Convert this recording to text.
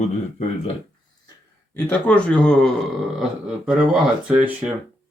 Буде відповідати. І також його перевага — це ще.